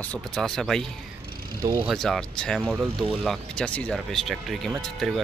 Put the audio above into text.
750 है भाई, 2006 मॉडल, 2,85,000 रुपये इस ट्रैक्टर की कीमत। 76।